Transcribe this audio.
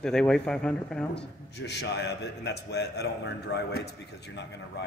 Do they weigh 500 pounds? Just shy of it, and that's wet. I don't learn dry weights because you're not going to ride.